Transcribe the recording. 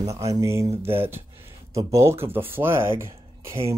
I mean that the bulk of the flag came